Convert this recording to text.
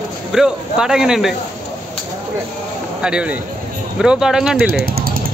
Bro പടം എങ്ങനെയുണ്ട്? അടിപൊളി. ബ്രോ പടം കണ്ടില്ലേ?